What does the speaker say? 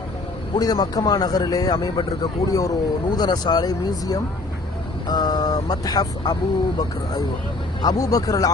புனித மக்கமா நகரிலே அமையப்பட்டிருக்கக்கூடிய ஒரு நூதன சாலை மியூசியம், மத்ஹப் அபூபக்கர், அபூபக்கர்.